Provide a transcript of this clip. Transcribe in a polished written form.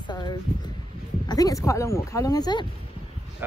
So I think it's quite a long walk. How long is it?